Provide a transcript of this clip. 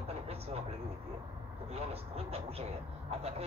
Wadani Xirsi wax laga weydiiya. To be honest, runtaa kuu sheegaya, xataa.